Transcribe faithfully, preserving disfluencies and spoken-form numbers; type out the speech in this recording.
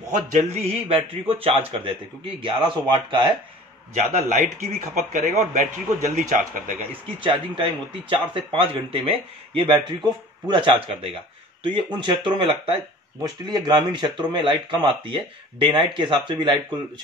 बहुत जल्दी ही बैटरी को चार्ज कर देते हैं, क्योंकि ग्यारह सौ वाट का है, ज़्यादा लाइट की भी खपत करेगा और बैटरी को जल्दी चार्ज कर देगा। इसकी चार्जिंग टाइम होती है चार से पाँच घंटे में ये बैटरी को पूरा चार्ज कर देगा। तो ये उन क्षेत्रों में लगता है, मोस्टली ये ग्रामीण क्षेत्रों में लाइट कम आती है, डे नाइट के हिसाब से भी लाइट को।